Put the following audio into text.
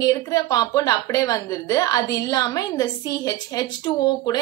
இருக்கிற காம்பவுண்ட் அப்படியே வந்துருது. அது இல்லாம இந்த CH H2O கூட.